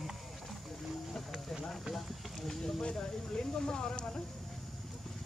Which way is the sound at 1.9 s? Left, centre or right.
Centre.